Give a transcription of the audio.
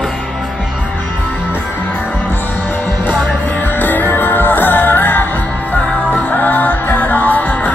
What if you knew her and found her dead on the